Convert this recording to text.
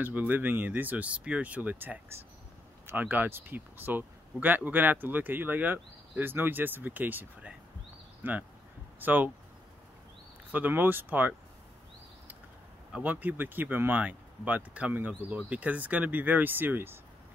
We're living in, these are spiritual attacks on God's people. So we're gonna have to look at you like, oh, there's no justification for that. No. So for the most part, I want people to keep in mind about the coming of the Lord, because it's going to be very serious.